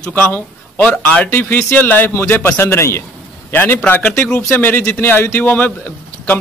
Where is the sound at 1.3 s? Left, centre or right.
Left.